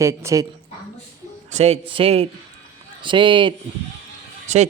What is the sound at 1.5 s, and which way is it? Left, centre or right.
A man's voice, right.